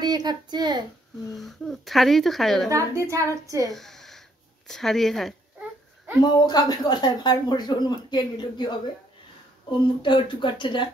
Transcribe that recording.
ছাড়িয়ে খাচ্ছে। ছাড়িয়ে তো খায় ওরা, দাঁত দিয়ে ছাড়াচ্ছে, ছাড়িয়ে খায়। মা ও খাবে গলায় ভার মোর হনুমান খেয়ে নিল কি হবে? ও মুখটা চুকাচ্ছে না।